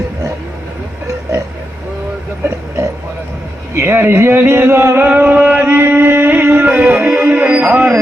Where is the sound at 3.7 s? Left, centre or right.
Right.